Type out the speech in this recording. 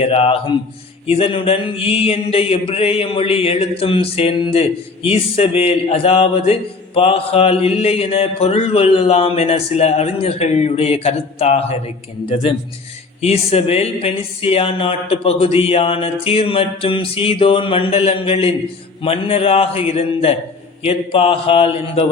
ஆகும். இதனுடன் ஈ என்ற எபிரேய மொழி எழுத்தும் சேர்ந்து ஈசபேல், அதாவது பாகால் இல்லை என பொருள் கொள்ளலாம் என சில அறிஞர்களுடைய கருத்தாக இருக்கின்றது. ஈசபேல் பெனிசியா நாட்டு பகுதியான தீர் மற்றும் சீதோன் மண்டலங்களின் மன்னராக இருந்த எத்பாகால் என்பவர்.